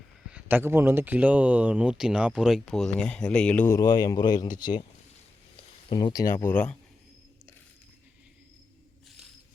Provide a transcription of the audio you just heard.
தக்கு பூண்டு வந்து கிலோ 140 ரூபாய்க்கு போகுதுங்க. இதில் 70 ரூபா 80 ரூபா இருந்துச்சு, இப்போ 140 ரூபா.